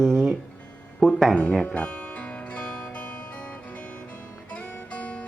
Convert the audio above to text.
ผู้แต่งเนี่ยครับ